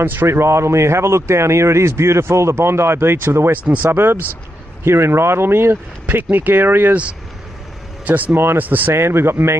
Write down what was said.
Street, Rydalmere. Have a look down here. It is beautiful. The Bondi Beach of the western suburbs here in Rydalmere. Picnic areas, just minus the sand. We've got